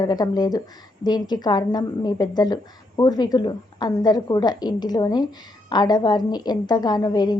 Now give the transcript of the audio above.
జరగటం లేదు. దీనికి కారణం మీ పెద్దలు, పూర్వీకులు అందరూ కూడా ఇంటిలోనే ఆడవారిని ఎంతగానో.